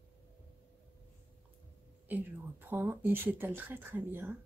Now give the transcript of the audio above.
Et je reprends. Il s'étale très très bien.